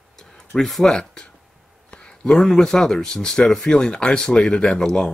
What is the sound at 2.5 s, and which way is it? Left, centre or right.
Speech, centre.